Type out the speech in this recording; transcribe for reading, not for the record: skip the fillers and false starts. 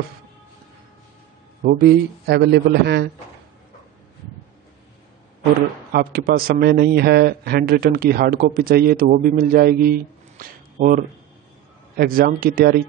वो भी अवेलेबल हैं। और आपके पास समय नहीं है, हैंड रिटन की हार्ड कॉपी चाहिए तो वो भी मिल जाएगी। और एग्ज़ाम की तैयारी।